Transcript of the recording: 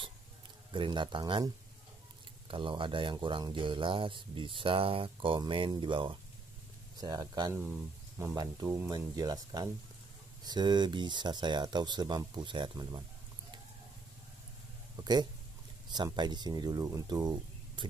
Gerinda tangan. Kalau ada yang kurang jelas bisa komen di bawah. Saya akan membantu menjelaskan sebisa saya atau semampu saya teman-teman. Oke, sampai di sini dulu untuk.